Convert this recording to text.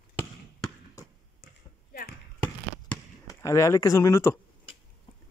Ya. Dale, dale, que es un minuto.